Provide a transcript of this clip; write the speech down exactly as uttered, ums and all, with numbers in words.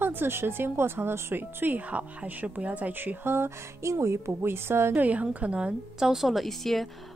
放置时间过长的水最好还是不要再去喝，因为不卫生，这也很可能遭受了一些。